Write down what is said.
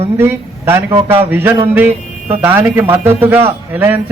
ఉంది, దానికి ఒక విజన్ ఉంది. సో దానికి మద్దతుగా అలయన్స్.